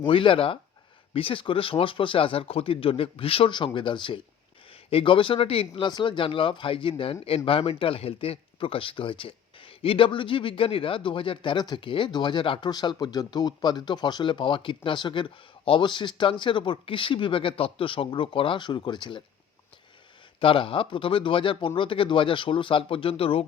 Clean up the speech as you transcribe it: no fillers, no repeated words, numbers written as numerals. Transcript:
মহিলারা বিশেষ করে সংস্পর্শে আসার ক্ষতির জন্য ভীষণ সংবেদনশীল। এই গবেষণাটি International Journal of Hygiene and Environmental হেলথে প্রকাশিত হয়েছে। ইডব্লিউজি বিজ্ঞানীরা 2013 থেকে 2018 সাল পর্যন্ত উৎপাদিত ফসলে পাওয়া কীটনাশকের অবশিষ্টাংশের ওপর কৃষি বিভাগের তথ্য সংগ্রহ করা শুরু করেছিলেন। তারা প্রথমে 2015 থেকে 2016 সাল পর্যন্ত রোগ।